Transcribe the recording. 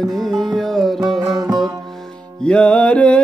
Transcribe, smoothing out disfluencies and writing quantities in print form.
yaralar. Yare.